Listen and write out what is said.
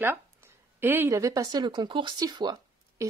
Là, et il avait passé le concours 6 fois. Et